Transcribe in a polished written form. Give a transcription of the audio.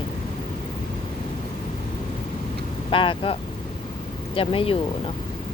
ปลาก็ จะไม่อยู่เนาะ